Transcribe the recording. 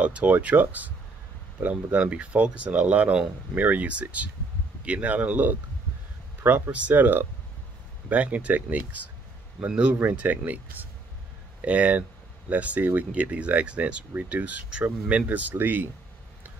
Toy trucks, but I'm going to be focusing a lot on mirror usage, getting out and look, proper setup, backing techniques, maneuvering techniques, and let's see if we can get these accidents reduced tremendously.